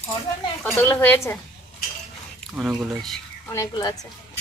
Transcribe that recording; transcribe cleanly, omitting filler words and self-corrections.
কতগুলো হয়েছে? অনেকগুলো আছে। অনেকগুলো আছে।